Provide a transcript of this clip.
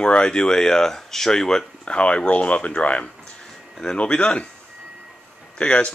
Where I do a show you how I roll them up and dry them, and then we'll be done. Okay, guys.